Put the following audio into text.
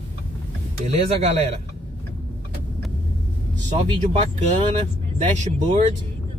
Beleza, galera? Só vídeo bacana, dashboard.